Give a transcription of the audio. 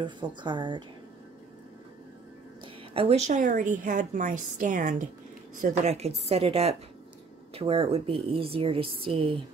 Beautiful card. I wish I already had my stand so that I could set it up to where it would be easier to see.